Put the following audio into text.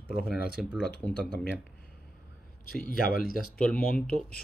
Por lo general siempre lo adjuntan también. Sí, ya validas tú el monto.